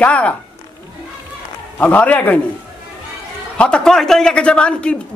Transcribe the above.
का? हाँ, घरे आ गई। हाँ तो कह दई के जबान की।